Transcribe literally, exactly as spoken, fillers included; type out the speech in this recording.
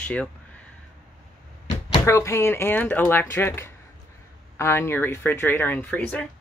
Issue. Propane and electric on your refrigerator and freezer.